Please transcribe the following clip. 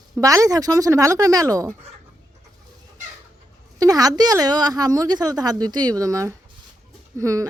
বালি থাক, সমস্যা নেই, ভালো করে মেলো। তুমি হাত দিয়ে লো, মুরগি ছাড়া তো হাত ধুইতেই হইব তোমার।